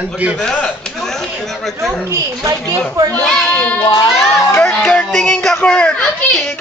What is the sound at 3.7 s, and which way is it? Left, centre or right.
Speech, left.